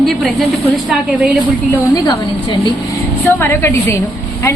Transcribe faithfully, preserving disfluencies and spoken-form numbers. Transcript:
Present full stock అవైలబిలిటీలో ఉంది, గమనించండి. సో మరొక డిజైన్ అండ్.